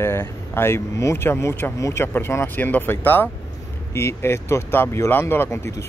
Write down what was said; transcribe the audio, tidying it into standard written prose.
Hay muchas, muchas, muchas personas siendo afectadas y esto está violando la Constitución.